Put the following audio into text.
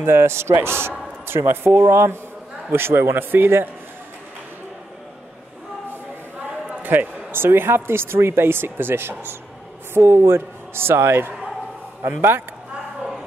The stretch through my forearm, which way I want to feel it. Okay, so we have these three basic positions: forward, side, and back.